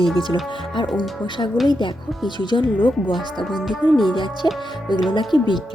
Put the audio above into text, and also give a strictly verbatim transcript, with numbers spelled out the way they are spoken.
গেছিলো। আর ওই পোশাকগুলোই দেখো কিছুজন লোক বস্তাবন্দি করে নিয়ে যাচ্ছে, ওইগুলো নাকি বিক্রি।